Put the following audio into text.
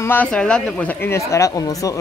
Más adelante, pues aquí estará con nosotros.